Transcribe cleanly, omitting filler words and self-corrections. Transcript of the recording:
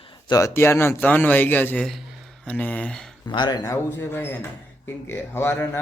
તો અત્યારના 3 વાગ્યા છે અને મારે નાવું છે ભાઈ, એને કેમ કે સવારે.